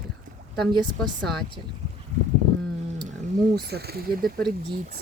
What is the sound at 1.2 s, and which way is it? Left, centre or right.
Speech, centre.